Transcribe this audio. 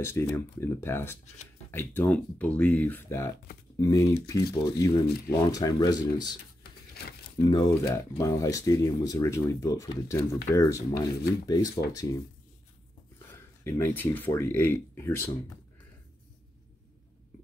Stadium in the past. I don't believe that many people, even longtime residents, know that Mile High Stadium was originally built for the Denver Bears, a minor league baseball team, in 1948. Here's some